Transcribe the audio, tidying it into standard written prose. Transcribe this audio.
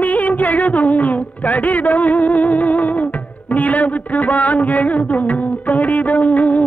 மீன் எழுதும் கடிதம், நிலவுக்கு வான் எழுதும் கடிதம்.